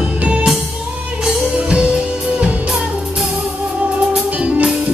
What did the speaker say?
(no speech)